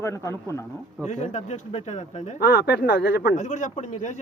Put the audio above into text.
గారిని కనుక్కున్నాను. Agent objection పెట్టాడంటండి. పెట్టండి, అది చెప్పండి. అది కూడా చెప్పండి మీరు.